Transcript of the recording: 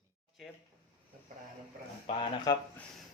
เชฟ น้ำปลา น้ำปลา น้ำปลานะครับ